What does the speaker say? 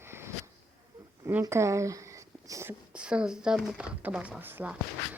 Ne kadar sıksanız da bu patlamaz asla.